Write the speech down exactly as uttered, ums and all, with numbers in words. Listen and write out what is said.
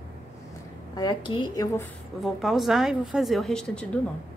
Aí, aqui eu vou, vou pausar e vou fazer o restante do nó.